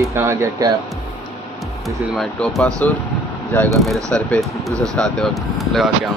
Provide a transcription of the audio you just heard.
कहाँ गया cap? This is my टोपासुर, जाएगा मेरे सर पे उधर से आते वक्त लगा के आऊँ।